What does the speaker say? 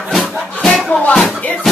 Take a walk. It's